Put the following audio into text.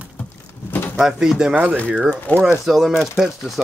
I feed them out of here, or I sell them as pets to